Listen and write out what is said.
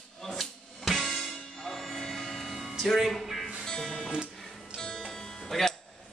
Turing. Ok.